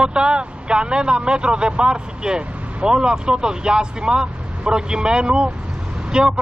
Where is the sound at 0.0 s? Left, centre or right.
Centre.